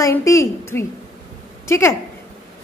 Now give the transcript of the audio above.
93, ठीक है।